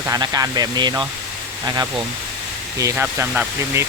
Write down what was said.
ถานการณ์แบบนี้เนาะ นะครับผมโอเคครับสำหรับคลิปนี้